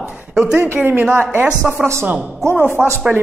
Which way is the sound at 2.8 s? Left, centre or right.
Right.